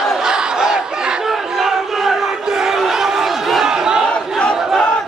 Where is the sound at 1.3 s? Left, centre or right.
Centre.